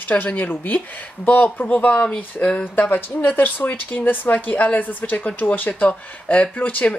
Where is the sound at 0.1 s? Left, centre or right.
Left.